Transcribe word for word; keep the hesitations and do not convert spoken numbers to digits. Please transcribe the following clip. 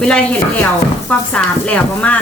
วิไลเฮ็ดแล้วทำความสะอาดแล้วประมาณ